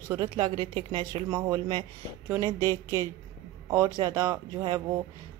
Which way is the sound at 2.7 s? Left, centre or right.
Centre.